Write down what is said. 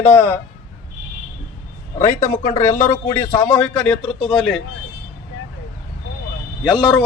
ರೈತ ಮುಖಂಡರು ಎಲ್ಲರೂ ಕೂಡಿ ಸಾಮೂಹಿಕ ನೇತೃತ್ವದಲ್ಲಿ ಎಲ್ಲರೂ.